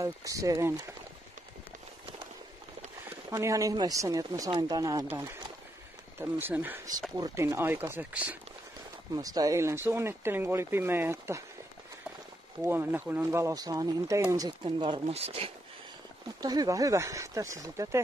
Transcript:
Keräykseen. Mä oon ihan ihmeissäni, että mä sain tänään tämän tämmösen spurtin aikaiseksi. Mä sitä eilen suunnittelin, kun oli pimeä, että huomenna kun on valosaa, niin teen sitten varmasti. Mutta hyvä, hyvä. Tässä sitä.